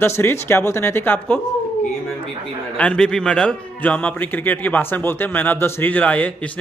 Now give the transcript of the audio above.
The series क्या बोलते हैं नैतिक आपको? Game MVP medal. NBP medal, जो हम अपनी क्रिकेट की भाषा में बोलते हैं, man of the series रहा है। इसने।